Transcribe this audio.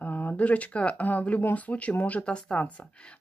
Дырочка в любом случае может остаться.